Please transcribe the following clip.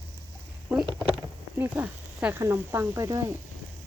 อุ๊ย นี่ค่ะ ใส่ขนมปังไปด้วย